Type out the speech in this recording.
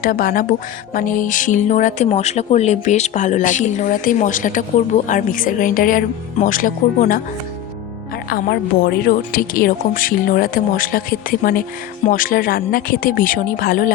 বানাবো, মানে ওই শিলনোড়াতে মশলা করলে বেশ ভালো লাগে। শিলনোড়াতেই মশলাটা করব, আর মিক্সার গ্রাইন্ডারে আর মশলা করব না। আর আমার বরেরও ঠিক এরকম শিলনোড়াতে মশলা খেতে, মানে মশলার রান্না খেতে ভীষণই ভালো লাগে।